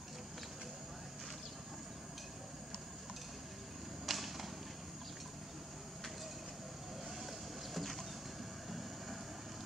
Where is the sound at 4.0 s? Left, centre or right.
Centre.